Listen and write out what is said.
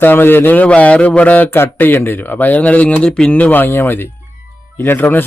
മതി, അല്ലെങ്കിൽ വയറ് ഇവിടെ കട്ട് ചെയ്യേണ്ടി വരും. അപ്പോൾ അതിന് നല്ലത് ഇങ്ങനത്തെ ഒരു പിന്ന് വാങ്ങിയാൽ മതി. ഇലക്ട്രോണിക്.